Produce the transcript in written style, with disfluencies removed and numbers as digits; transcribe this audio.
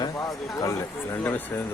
கல் ரெண்டுமே சேர்ந்து.